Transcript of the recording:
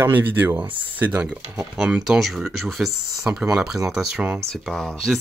Mes vidéos, hein, c'est dingue. En même temps, je vous fais simplement la présentation, hein, c'est pas...